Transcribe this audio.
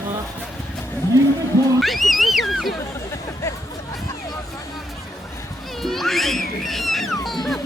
20 puan.